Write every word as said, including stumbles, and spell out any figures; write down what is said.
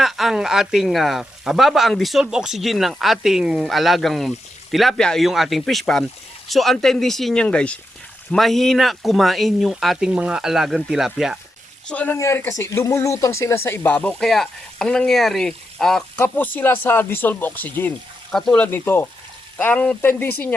Ang ating uh, mababa ang dissolved oxygen ng ating alagang tilapia, yung ating fish pond. So ang tendency niyan guys, mahina kumain yung ating mga alagang tilapia. So anong nangyari kasi, lumulutang sila sa ibabaw. Kaya ang nangyari, uh, kapos sila sa dissolved oxygen. Katulad nito, ang tendency niya,